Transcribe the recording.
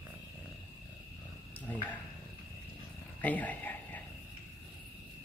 哎呀，哎呀呀呀！